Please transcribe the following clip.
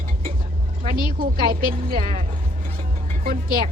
วันนี้ครูไก่เป็น คนแจก